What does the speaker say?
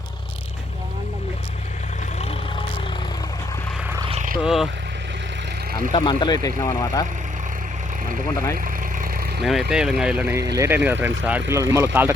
So అంతా మంటలు పెట్టేసినాం అనమాట, మంటుకుంటున్నాయి. మేమైతే వీళ్ళని లేట్ అయింది కదా ఫ్రెండ్స్, ఆడపిల్లలు మిమ్మల్ని కాళ్ళ.